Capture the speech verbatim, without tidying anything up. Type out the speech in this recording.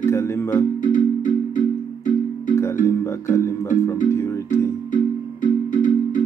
Kalimba, Kalimba, Kalimba from Purity.